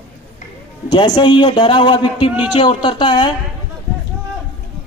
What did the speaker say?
जैसे ही ये डरा हुआ विक्टिम नीचे उतरता है।